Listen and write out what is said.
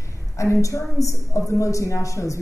And in terms of the multinationals,